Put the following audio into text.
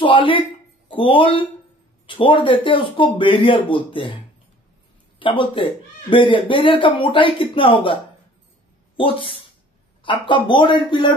Solid गोल छोड़ देते हैं, उसको बैरियर बोलते हैं। क्या बोलते हैं? बैरियर। बैरियर का मोटाई कितना होगा वो आपका board and pillar.